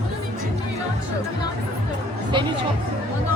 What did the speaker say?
Seni çok.